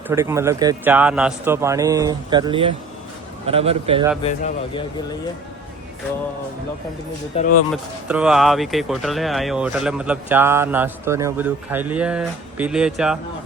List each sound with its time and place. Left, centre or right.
0.1 s a man's voice: centre
4.2 s a man's voice: left
7.3 s a man's voice: left
7.7 s speech: centre